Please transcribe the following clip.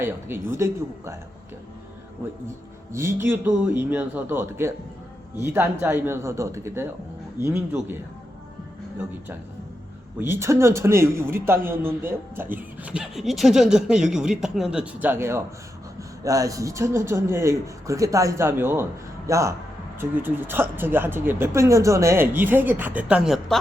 어떻게 유대교 국가야, 국경. 이교도이면서도 어떻게 이단자이면서도 어떻게 돼요? 이민족이에요. 여기 입장에서. 뭐 2000년 전에 여기 우리 땅이었는데요. 자, 2000년 전에 여기 우리 땅이었는데 주장해요. 야, 2000년 전에 그렇게 따지자면, 야, 저기 한 저기 몇백 년 전에 이 세계 다 내 땅이었다?